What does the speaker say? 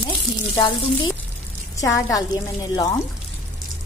मैं हींग डाल दूंगी, 4 डाल दिए मैंने लौंग।